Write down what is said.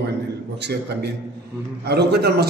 En el boxeo también. Ahora cuéntanos.